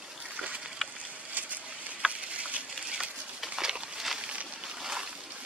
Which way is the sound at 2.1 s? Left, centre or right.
Right.